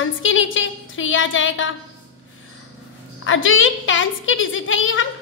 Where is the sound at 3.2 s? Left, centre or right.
Left.